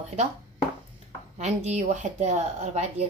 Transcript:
وحده. عندي واحد 4 ديال.